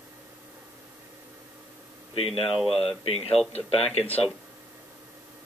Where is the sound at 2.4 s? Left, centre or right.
Centre.